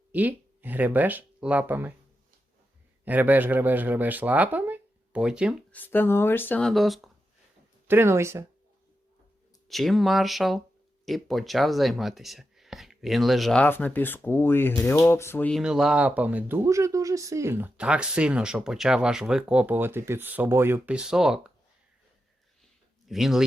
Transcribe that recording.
І гребеш лапами. Гребеш, гребеш, гребеш лапами, потім становишся на доску. Тренуйся. Чим маршал і почав займатися. Він лежав на піску і греб своїми лапами дуже-дуже сильно. Так сильно, що почав аж викопувати під собою пісок. Він